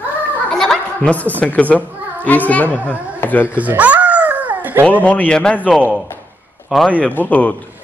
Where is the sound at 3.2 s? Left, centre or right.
Left.